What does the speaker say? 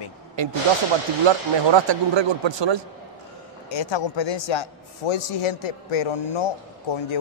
En tu caso particular, ¿mejoraste algún récord personal? Esta competencia fue exigente, pero no conllevó.